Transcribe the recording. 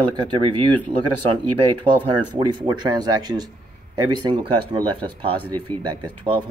Look at the reviews. Look at us on eBay, 1,244 transactions. Every single customer left us positive feedback. That's